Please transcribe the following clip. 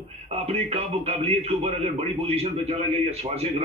अपनी काबिलियत के ऊपर अगर बड़ी पोजीशन पे चला गया या सिफारिशें।